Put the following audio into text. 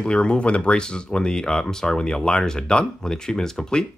Remove when the braces, when the aligners are done, when the treatment is complete.